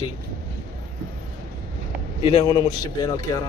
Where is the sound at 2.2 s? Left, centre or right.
Left.